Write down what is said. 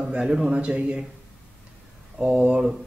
Valid होना चाहिए और।